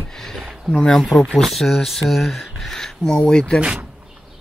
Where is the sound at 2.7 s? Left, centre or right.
Centre.